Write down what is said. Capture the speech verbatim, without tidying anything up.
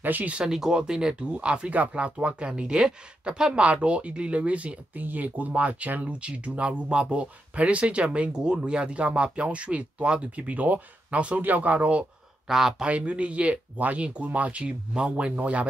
လက်ရှိစနီဂေါအသင်းနဲ့တူအာဖရိကဖလားသွားကန်နေတယ်။တစ်ဖက်မှာတော့အီတလီလက်ရွေးစင်အသင်းရဲ့ဂိုးသမားဂျန်လူဂျီဒူနာရူမာပေါ့ ပါရီစိန့်ဂျာမိန်ကိုနွေရာသီကမှပြောင်းရွှေ့သွားသူဖြစ်ပြီးတော့နောက်ဆုံးတစ်ယောက်ကတော့ဒါဘိုင်မြူနစ်ရဲ့ဝါရင်ဂိုးသမားကြီးမန်ဝင်နော်ယာပဲ။